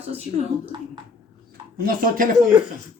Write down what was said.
Şimdi olduğu gibi. Bundan sonra telefon yok.